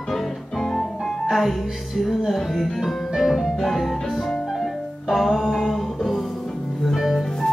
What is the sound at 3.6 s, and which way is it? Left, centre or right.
Music, centre.